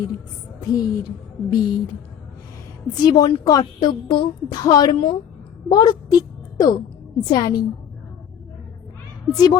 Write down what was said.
স্থির, বীর। জীবন কর্তব্য ধর্ম বড় তিক্ত জানি। জীবন।